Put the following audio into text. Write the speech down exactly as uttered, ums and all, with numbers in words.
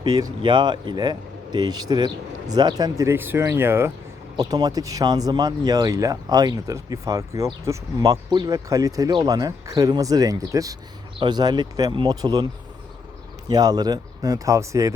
Bir yağ ile değiştirin. Zaten direksiyon yağı otomatik şanzıman yağı ile aynıdır. Bir farkı yoktur. Makbul ve kaliteli olanı kırmızı rengidir. Özellikle Motul'un yağlarını tavsiye ederim.